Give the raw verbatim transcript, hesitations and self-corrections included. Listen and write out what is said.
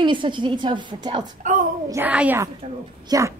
Is dat je er iets over vertelt. Oh. Ja, ja. Ja.